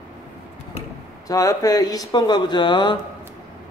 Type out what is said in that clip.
자, 옆에 20번 가보자.